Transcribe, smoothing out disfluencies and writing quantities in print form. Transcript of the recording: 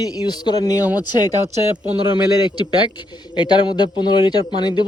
Use করার নিয়ম হচ্ছে, এটা হচ্ছে 15 ml এর একটি প্যাক, এটার মধ্যে 15 লিটার পানি দেব।